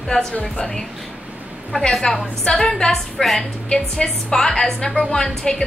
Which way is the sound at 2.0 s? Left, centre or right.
Left.